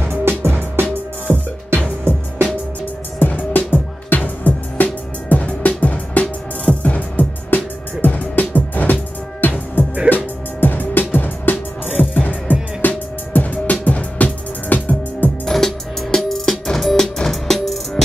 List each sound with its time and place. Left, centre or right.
0.0 s music: right
3.2 s music: left
15.4 s music: centre